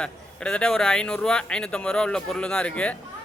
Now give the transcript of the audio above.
கிட்டத்தட்ட ஒரு 500 ரூவா 550 ரூபா உள்ள பொருள் தான் இருக்குது.